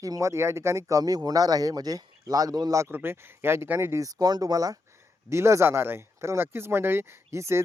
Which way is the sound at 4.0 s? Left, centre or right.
Right.